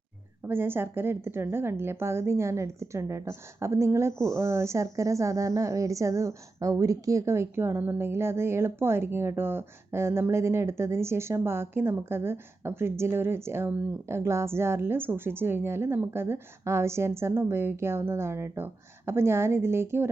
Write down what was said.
അപ്പോൾ ഞാൻ ശർക്കര എടുത്തിട്ടുണ്ട്, കണ്ടില്ലേ, പകുതി ഞാൻ എടുത്തിട്ടുണ്ട് കേട്ടോ. അപ്പോൾ നിങ്ങൾ ശർക്കര സാധാരണ മേടിച്ചത് ഉരുക്കിയൊക്കെ വെക്കുകയാണെന്നുണ്ടെങ്കിൽ അത് എളുപ്പമായിരിക്കും കേട്ടോ. നമ്മളിതിനെടുത്തതിന് ശേഷം ബാക്കി നമുക്കത് ഫ്രിഡ്ജിലൊരു ഗ്ലാസ് ജാറിൽ സൂക്ഷിച്ചു കഴിഞ്ഞാൽ നമുക്കത് ആവശ്യാനുസരണം ഉപയോഗിക്കാവുന്നതാണ് കേട്ടോ. അപ്പോൾ ഞാനിതിലേക്ക് ഒരു